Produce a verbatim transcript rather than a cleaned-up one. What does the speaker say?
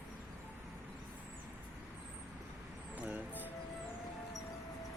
Evet.